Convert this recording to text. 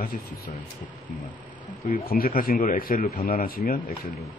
하실 수 있어요. 그리고 검색하신 걸 엑셀로 변환하시면 엑셀로.